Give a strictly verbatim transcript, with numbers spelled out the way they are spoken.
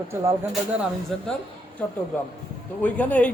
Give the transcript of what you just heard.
হচ্ছে লালখান বাজার, আমিন সেন্টার, চট্টগ্রাম। তো ওইখানে এই।